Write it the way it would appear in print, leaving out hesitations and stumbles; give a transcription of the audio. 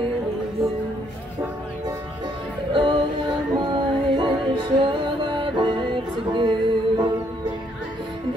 Oh, how much love I've left to give.